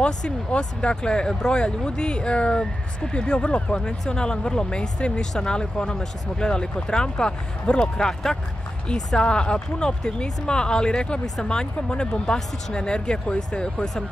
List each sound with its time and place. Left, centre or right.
0.0 s speech: centre